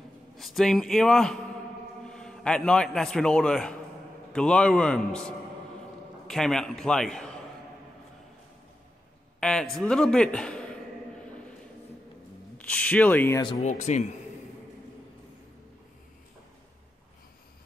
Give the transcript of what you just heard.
Steam era. At night, that's when all the glowworms came out and play. And it's a little bit chilly as it walks in.